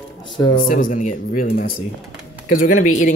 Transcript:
So this table's gonna get really messy. Because we're gonna be eating.